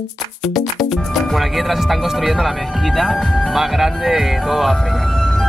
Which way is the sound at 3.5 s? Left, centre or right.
Centre.